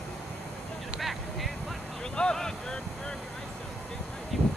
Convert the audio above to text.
Get it back. And button. You're up. Gerb, your ISO. Stay tight.